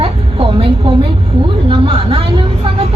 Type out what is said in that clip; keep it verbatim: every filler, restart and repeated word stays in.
Comment comment cool na mana iny.